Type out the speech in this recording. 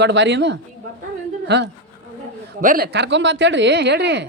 ದೊಡ್ಡ ಬಾರಿ ಏನು? ಹಾಂ, ಬರ್ಲಿ, ಕರ್ಕೊಂಬ ಅಂತ ಹೇಳ್ರಿ, ಹೇಳ್ರಿ.